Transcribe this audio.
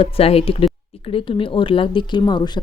कच्चा आहे तिकडे तिकडे तुम्ही ओरलाक देखील मारू शकता.